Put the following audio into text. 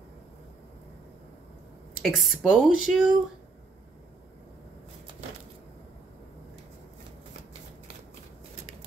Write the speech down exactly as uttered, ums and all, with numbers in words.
Expose you?